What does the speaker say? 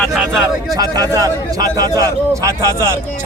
7000, 7000, 7000, 7000।